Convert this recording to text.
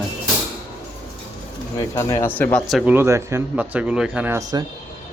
এখানে আছে বাচ্চাগুলো, দেখেন বাচ্চাগুলো এখানে আছে।